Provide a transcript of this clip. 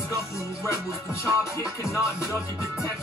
Scuffle with rebels, the chop hit cannot duck it, detection.